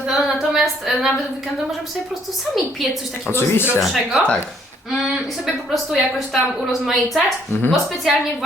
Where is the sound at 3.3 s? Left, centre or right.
Left.